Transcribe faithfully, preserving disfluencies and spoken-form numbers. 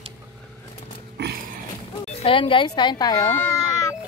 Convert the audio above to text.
Ayan guys, kain tayo.